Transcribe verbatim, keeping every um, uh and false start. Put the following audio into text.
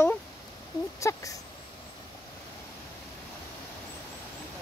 Oh, chaks.